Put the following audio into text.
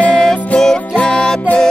Cristo que é